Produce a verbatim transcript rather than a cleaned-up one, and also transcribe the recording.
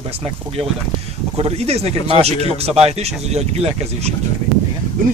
ezt meg fogja oldani. Akkor idéznék egy másik jogszabályt is, ez ugye a gyülekezési törvény. Ön.